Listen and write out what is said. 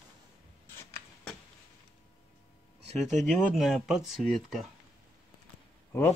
Светодиодная подсветка.